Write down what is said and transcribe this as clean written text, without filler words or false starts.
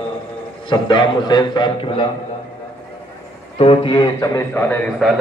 सद्दाम हुसैन साहब किबला, तोतिए चमस्तान रिसालत।